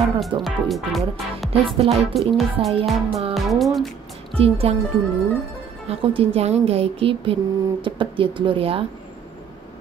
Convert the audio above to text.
Rada empuk ya, dulur. Dan setelah itu ini saya mau cincang dulu. Aku cincangin gawe iki ben cepet ya, dulur ya.